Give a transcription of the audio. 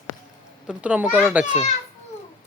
তোর আম্মু কবে ডাকছে?